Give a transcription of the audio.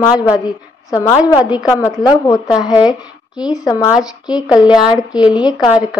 समाजवादी का मतलब होता है कि समाज के कल्याण के लिए कार्य।